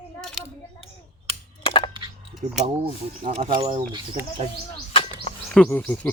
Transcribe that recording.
Ito bango, nakakasawa yung magtagtag.